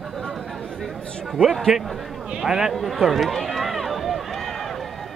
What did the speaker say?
Squib kick right at the 30.